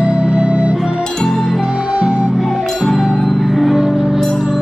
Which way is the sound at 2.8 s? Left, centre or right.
Centre.